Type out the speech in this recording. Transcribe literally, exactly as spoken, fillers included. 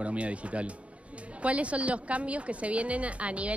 Economía digital. ¿Cuáles son los cambios que se vienen a nivel